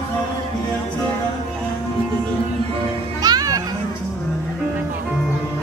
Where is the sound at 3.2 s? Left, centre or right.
Right.